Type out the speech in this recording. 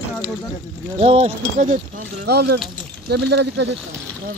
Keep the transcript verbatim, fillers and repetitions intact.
Yavaş, dikkat et. Kaldır. Demirlere dikkat et.